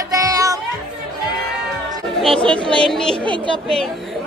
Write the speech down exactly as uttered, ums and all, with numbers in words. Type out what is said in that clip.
Damn. That's just Laney hiccuping.